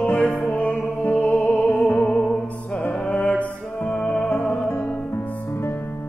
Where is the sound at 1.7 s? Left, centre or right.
Left.